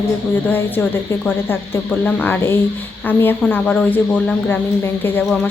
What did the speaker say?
পুজো দেওয়া হয়ে গেছে, ওদেরকে ঘরে থাকতে বললাম। আর এই আমি এখন আবার ওই যে বললাম গ্রামীণ ব্যাংকে যাব, আমার।